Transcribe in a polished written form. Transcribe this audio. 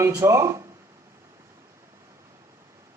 অংশ।